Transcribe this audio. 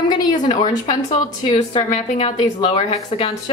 I'm going to use an orange pencil to start mapping out these lower hexagons.